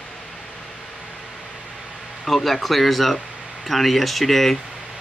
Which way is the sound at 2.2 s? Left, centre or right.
Centre.